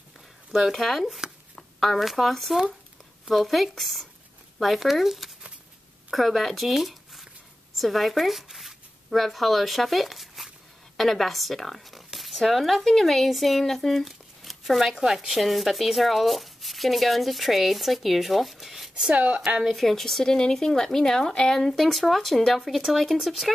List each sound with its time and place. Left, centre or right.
0.7 s speech: centre
1.0 s speech: centre
1.8 s speech: centre
19.0 s speech: right
19.8 s speech: centre